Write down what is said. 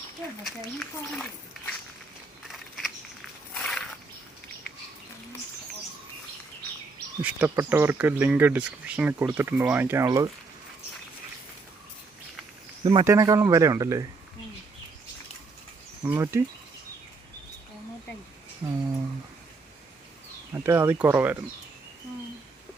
ഇഷ്ടപ്പെട്ടവർക്ക് link ഡിസ്ക്രിപ്ഷനിൽ കൊടുത്തിട്ടുണ്ട് വാങ്ങിക്കാനുള്ളത്. ഇത് മറ്റേനേക്കാളും വിലയുണ്ടല്ലേ? 300 95. മറ്റേ അതിൽ കുറവായിരുന്നു.